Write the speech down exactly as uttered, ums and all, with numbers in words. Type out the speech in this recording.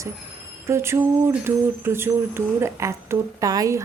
প্রচুর দূর, প্রচুর দূর, এতটাই।